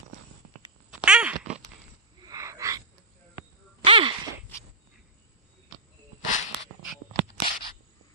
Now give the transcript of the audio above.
Ah! Ah!